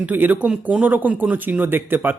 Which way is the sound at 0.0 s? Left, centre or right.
Right.